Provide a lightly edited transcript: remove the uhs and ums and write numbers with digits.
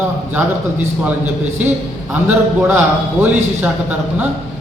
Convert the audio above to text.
జాగ్రత్తలు తీసుకోవాలని చెప్పేసి అందరికి కూడా పోలీసు శాఖ తరఫున.